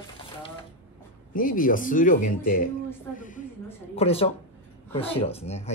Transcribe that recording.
ネイビーは数量限定。これでしょ？これ白ですね。はい。